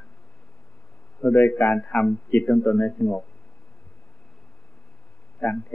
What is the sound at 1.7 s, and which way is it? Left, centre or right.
Speech, centre.